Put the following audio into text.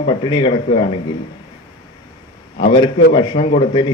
പട്ടിണി കിടക്കുകയാണെങ്കിൽ അവർക്ക് ഭക്ഷണം കൊടുത്തതിന്.